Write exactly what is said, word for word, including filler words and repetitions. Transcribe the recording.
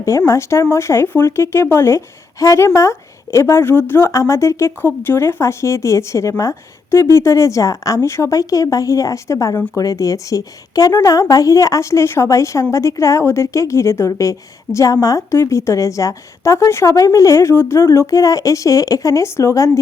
Master মশাই ফুলকিকে বলে, হ্যাঁ রে মা, এবার রুদ্র আমাদেরকে খুব জোরে ফাঁসিয়ে দিয়েছে রে মা, তুই ভিতরে যা, আমি সবাইকে বাহিরে আসতে বারণ করে দিয়েছি, কেননা বাহিরে আসলে সবাই সাংবাদিকরা ওদেরকে ঘিরে ধরবে, যা মা তুই ভিতরে যা। তখন সবাই মিলে রুদ্রর লোকেরা এসে এখানে স্লোগান।